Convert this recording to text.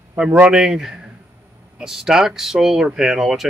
I'm running a stock solar panel, which I